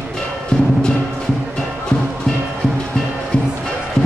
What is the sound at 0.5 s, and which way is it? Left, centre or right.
Music, centre.